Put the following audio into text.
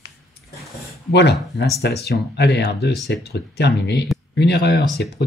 Voilà, l'installation a l'air de s'être terminée. Une erreur s'est produite.